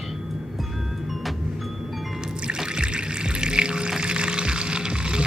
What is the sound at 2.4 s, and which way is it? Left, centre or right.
Music, centre.